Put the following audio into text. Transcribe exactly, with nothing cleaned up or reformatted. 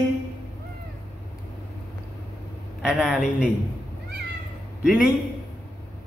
ឯណាលីងលីងលីងលីង។